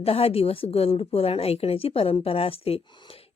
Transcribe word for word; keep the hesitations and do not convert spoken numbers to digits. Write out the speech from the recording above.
दहा दिवस गरुड पुराण ऐकण्याची परंपरा असते.